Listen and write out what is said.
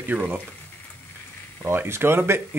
Your run up. Right, he's going a bit.